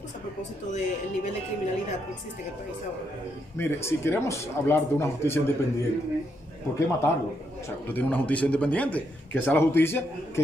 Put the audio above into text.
A propósito del nivel de criminalidad que existe en el país ahora. Mire, si queremos hablar de una justicia independiente, ¿por qué matarlo? O sea, usted tiene una justicia independiente, que sea la justicia que